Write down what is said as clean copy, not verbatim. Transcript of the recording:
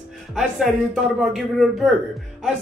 I sat here and thought about giving her a burger. I